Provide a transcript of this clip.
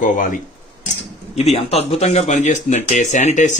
కోవాలి. ఇది ఎంత అద్భుతంగా పనిచేస్తుందంటే శానిటైజ్.